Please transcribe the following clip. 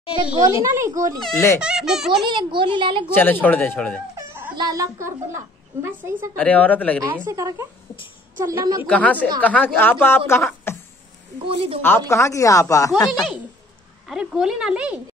ले गोली ना ले गोली। ले ले गोली, ले गोली, ले ले गोली। चलो छोड़ दे, छोड़ दे। ला ला कर दो ला, मैं सही से कर। अरे औरत लग रही है। ऐसे करके चलना मैं। कहाँ से, कहाँ आप कहाँ गोली दूंगा। आप कहाँ की आप? गोली नहीं, अरे गोली ना ले।